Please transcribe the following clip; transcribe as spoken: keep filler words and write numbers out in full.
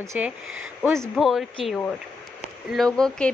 मुझे उस भोर की ओर। लोगों के।